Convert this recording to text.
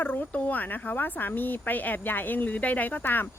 รู้ตัวนะคะว่าสามีไปแอบหย่าเองหรือใด ๆ ก็ตาม